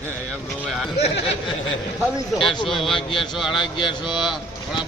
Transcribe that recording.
એમ ન હોય. 1100, 1100, 1150.